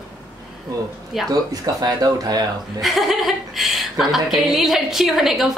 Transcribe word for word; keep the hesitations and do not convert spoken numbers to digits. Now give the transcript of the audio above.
ओ, तो इसका फ़ायदा उठाया आपने। अकेली लड़की होने का।